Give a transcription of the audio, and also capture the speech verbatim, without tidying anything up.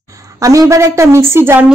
আমি এবার একটা মিক্সি জার।